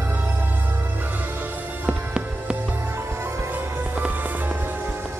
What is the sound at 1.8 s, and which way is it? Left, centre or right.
Music, centre.